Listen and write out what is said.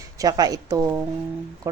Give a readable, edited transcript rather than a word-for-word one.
Tsaka itong